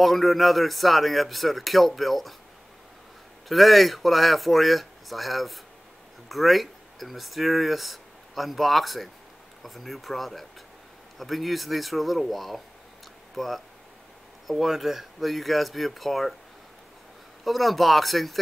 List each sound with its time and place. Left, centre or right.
0.0 s speech: centre
3.4 s speech: centre
17.5 s speech: centre